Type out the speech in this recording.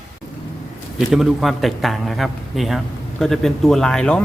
เดี๋ยวจะมาดูความแตกต่างนะครับนี่ฮะก็จะเป็นตัวลายล้อ